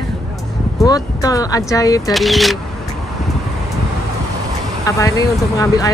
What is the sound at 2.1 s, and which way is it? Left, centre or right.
Speech, centre.